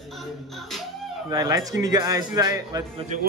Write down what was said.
Hy light skin nigga eyes, sien hy wat jou.